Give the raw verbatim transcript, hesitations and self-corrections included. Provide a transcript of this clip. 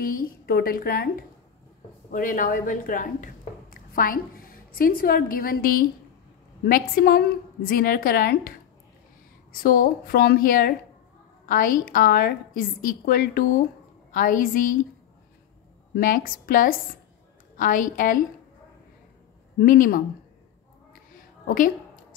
The total current or allowable current. Fine. Since you are given the maximum Zener current, so from here I R is equal to I Z max plus I L minimum. Okay.